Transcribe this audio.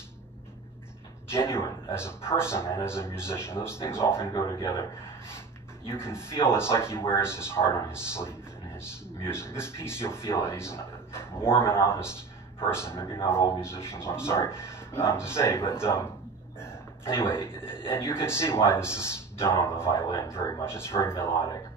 Genuine as a person and as a musician. Those things often go together. You can feel it's like he wears his heart on his sleeve in his music. This piece, you'll feel it. He's a warm and honest person. Maybe not all musicians, I'm sorry to say, but anyway, and you can see why this is done on the violin very much. It's very melodic.